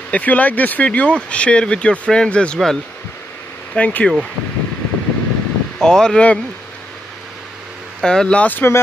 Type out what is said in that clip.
If you like this video, share with your friends as well. Thank you. और last में मैं।